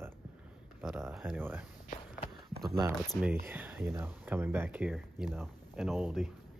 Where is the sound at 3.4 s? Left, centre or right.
Centre.